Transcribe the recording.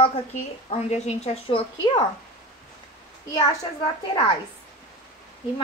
Coloca aqui onde a gente achou aqui, ó. E acha as laterais. E